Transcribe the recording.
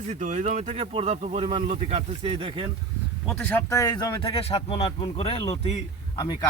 তো এই জমি থেকে পর্যাপ্ত পরিমাণ লতি কাটতেছি। এই দেখেন, প্রতি সপ্তাহে এই জমি থেকে 7 মণ 8 মণ করে লতি আমি।